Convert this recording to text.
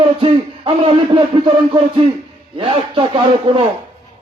করেছি, আমরা লিফলেট বিতরণ করেছি, একটা কারো কোনো।